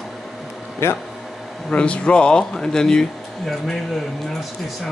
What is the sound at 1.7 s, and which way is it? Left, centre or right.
Speech, left.